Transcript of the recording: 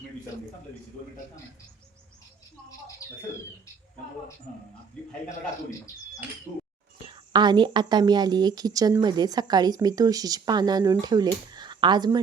Minute विचारून घे, संपला विषय, 2 मिनिटात काम आहे. लक्षात आलं का? त्यामुळं आपली फाईल त्यांना दाखवली आणि तू आणि आता मी आली आहे किचनमध्ये. सकाळीच मी तुळशीची पानं आणून ठेवलेत. आज.